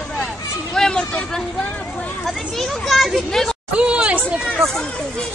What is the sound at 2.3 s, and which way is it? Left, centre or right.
A child's voice, centre.